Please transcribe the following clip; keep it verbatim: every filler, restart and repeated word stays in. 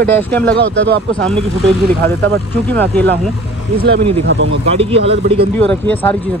Dash cam लगा होता है तो आपको सामने की फुटेज भी दिखा देता, बट चूंकि मैं अकेला हूँ इसलिए अभी नहीं दिखा पाऊंगा। गाड़ी की हालत बड़ी गंदी हो रखी है, सारी चीज़ें।